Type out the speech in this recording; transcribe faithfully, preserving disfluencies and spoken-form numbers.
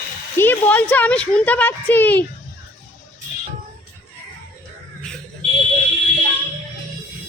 কি বলছো আমি শুনতে পাচ্ছি।